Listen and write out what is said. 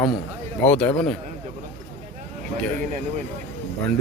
బాగుతాయి పని బండి.